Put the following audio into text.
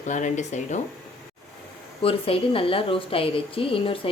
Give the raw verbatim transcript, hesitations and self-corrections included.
ரெண்டு சைடும். ஒரு சைடு நல்லா ரோஸ்ட் ஆயிடுச்சு, இன்னொரு சைடு.